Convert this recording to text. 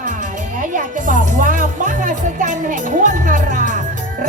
และอยากจะบอกว่ามหัศจรรย์แห่งห้วงธารา